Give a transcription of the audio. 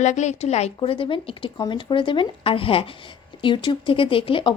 লাগলে একটু লাইক করে দেবেন, একটি কমেন্ট করে দেবেন, আর হ্যাঁ, ইউটিউব থেকে দেখলে।